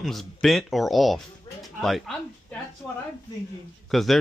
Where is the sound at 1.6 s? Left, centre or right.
Centre.